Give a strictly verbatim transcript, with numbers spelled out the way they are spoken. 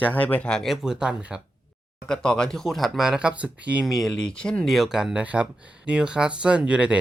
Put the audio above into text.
จะให้ไปทางเอฟเวอร์ตันครับ ก็ต่อกันที่คู่ถัดมานะครับศึกพรีเมียร์ลีกเช่นเดียวกันนะครับนิวคาสเซิลยูไนเต็ด